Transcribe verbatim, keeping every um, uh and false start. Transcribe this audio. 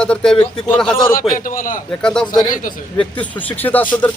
तर त्या व्यक्तीकडून हजार रुपये. एखादा जरी व्यक्ती सुशिक्षित असेल तर.